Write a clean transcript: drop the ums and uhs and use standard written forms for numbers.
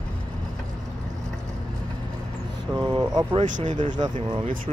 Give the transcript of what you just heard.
So operationally, there's nothing wrong. It's